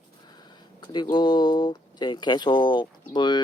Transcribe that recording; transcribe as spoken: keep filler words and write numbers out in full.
그리고 이제 계속 물.